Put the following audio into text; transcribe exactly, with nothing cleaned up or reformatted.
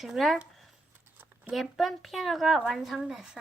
주면 예쁜 피아노가 완성됐어요.